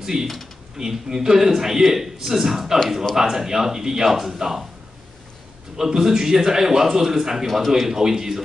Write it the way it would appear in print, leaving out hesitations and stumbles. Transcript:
自己，你对这个产业市场到底怎么发展，你一定要知道，而不是局限在哎，我要做这个产品，我要做一个投影机什么。